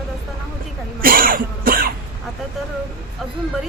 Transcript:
असताना होती काही माणसं माझ्याबरोबर. आता तर अजून बरीच.